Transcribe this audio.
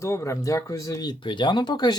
Добре, дякую за відповідь. А ну покажіть.